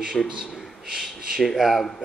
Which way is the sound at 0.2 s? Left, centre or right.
Left.